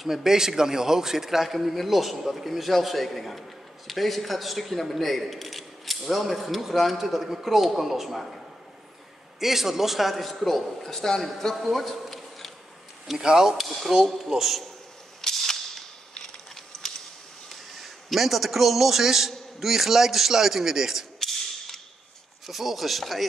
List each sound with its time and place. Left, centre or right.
0.0 s a man's voice: centre
9.4 s a man's voice: centre
11.5 s a sound: centre
13.2 s a man's voice: centre
15.2 s cap gun: centre
17.5 s a man's voice: centre
21.2 s a sound: centre
22.5 s a man's voice: centre